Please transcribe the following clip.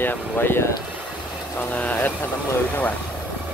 Mình quay con S280 các bạn.